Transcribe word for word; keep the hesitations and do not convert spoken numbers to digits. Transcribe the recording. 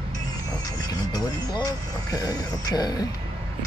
Oh, we can ability block? Okay, okay.